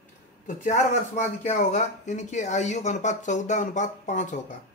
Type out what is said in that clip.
तो 4 वर्ष बाद क्या होगा, इनकी आयु का अनुपात 14:5 होगा।